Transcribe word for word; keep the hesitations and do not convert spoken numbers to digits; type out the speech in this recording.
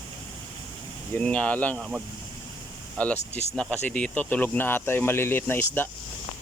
Yun nga lang, mag alas diyes na kasi dito, tulog na ata yung maliliit na isda.